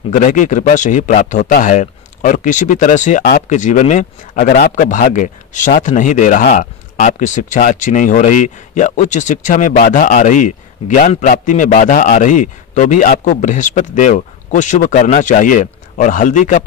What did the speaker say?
ग्रह की कृपा से ही प्राप्त होता है। और किसी भी तरह से आपके जीवन में अगर आपका भाग्य साथ नहीं दे रहा, आपकी शिक्षा अच्छी नहीं हो रही या उच्च शिक्षा में बाधा आ रही, ज्ञान प्राप्ति में बाधा आ रही, तो भी आपको बृहस्पति देव को शुभ करना चाहिए और हल्दी का।